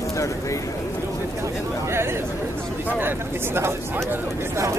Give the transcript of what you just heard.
Started raining. Yeah, it is. It's not. It's not.